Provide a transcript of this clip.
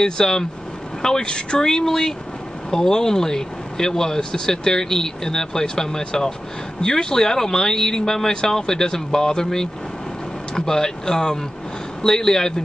Is how extremely lonely it was to sit there and eat in that place by myself. Usually I don't mind eating by myself, it doesn't bother me. But lately I've been